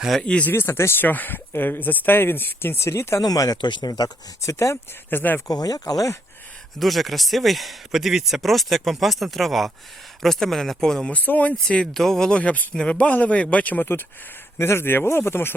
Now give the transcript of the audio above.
І звісно, те, що зацвітає він в кінці літа, ну, в мене точно він так цвіте, не знаю, в кого як, але дуже красивий. Подивіться, просто як пампасна трава. Росте в мене на повному сонці, до вологи абсолютно невибагливий. Як бачимо, тут не завжди є волога, тому що